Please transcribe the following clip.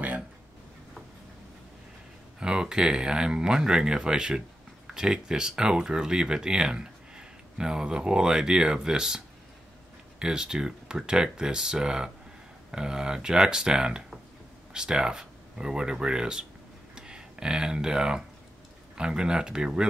In. Okay, I'm wondering if I should take this out or leave it in. Now, the whole idea of this is to protect this jackstand staff or whatever it is. And I'm going to have to be really